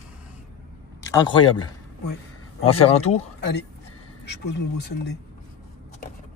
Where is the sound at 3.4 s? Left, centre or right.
Left.